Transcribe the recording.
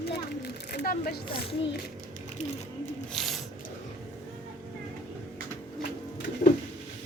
দাম বেশি।